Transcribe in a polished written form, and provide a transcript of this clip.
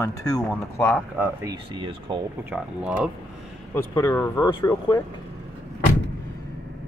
2 on the clock. AC is cold, which I love. Let's put it in reverse real quick.